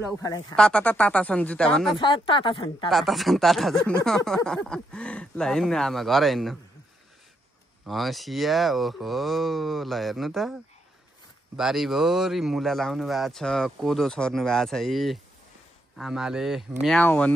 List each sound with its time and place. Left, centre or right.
0.2 s speech: centre
2.0 s speech: centre
2.9 s speech: centre
7.8 s speech: centre